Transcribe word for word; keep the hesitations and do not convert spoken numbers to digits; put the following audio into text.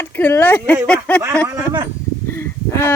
ขึ้นเลย เลยวะมามาละมา เออ